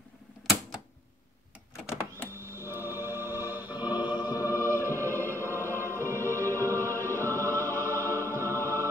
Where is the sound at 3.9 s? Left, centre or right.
Left.